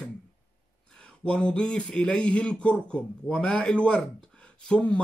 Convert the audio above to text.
ونضيف إليه الكركم وماء الورد، ثم.